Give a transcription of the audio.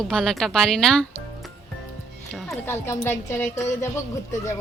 খুব ভালো একটা পারি না। আর কালকে আমরা এক জায়গায় করে যাবো, ঘুরতে যাব।